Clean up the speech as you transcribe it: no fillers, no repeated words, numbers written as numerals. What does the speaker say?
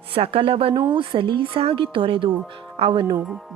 ಸಕಲವನೂ ಸಲೀಸಾಗಿ ತೊರೆದು ಅವನು.